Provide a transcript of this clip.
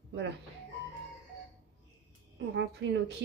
Voilà. On remplit nos